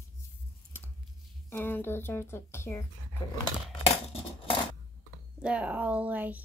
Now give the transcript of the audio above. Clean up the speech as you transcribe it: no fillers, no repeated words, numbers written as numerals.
And those are the characters. They're all right.